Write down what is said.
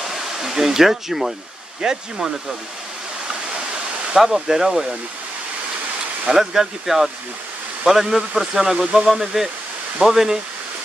Geç jî mayne. Geç jî mane tabii. Tabab derewa yani. Helez gelkî pê aciz bû. Bala ji min bipirsiyana got bava me vê bavênê.